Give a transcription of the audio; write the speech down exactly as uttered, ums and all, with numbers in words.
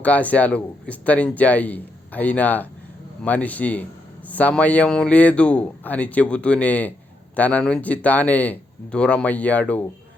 అవకాశాలు విస్తరించాయి. అయినా మనిషి సమయం లేదు అని చెబుతూనే తన నుంచి తానే దూరమయ్యాడు.